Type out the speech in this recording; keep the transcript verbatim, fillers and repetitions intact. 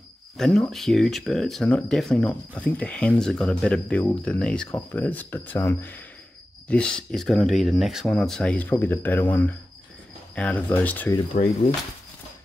They're not huge birds. They're not definitely not. I think the hens have got a better build than these cockbirds, but um, this is gonna be the next one. I'd say he's probably the better one out of those two to breed with.